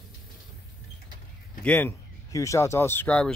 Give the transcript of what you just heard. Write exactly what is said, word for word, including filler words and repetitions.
Again, huge shout out to all subscribers.